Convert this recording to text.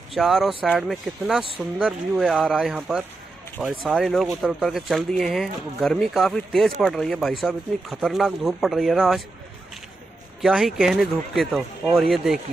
चारों साइड में कितना सुंदर व्यू है आ रहा है यहाँ पर। और सारे लोग उतर उतर के चल दिए हैं। गर्मी काफ़ी तेज़ पड़ रही है भाई साहब, इतनी खतरनाक धूप पड़ रही है ना आज, क्या ही कहने धूप के तो। और ये देखिए।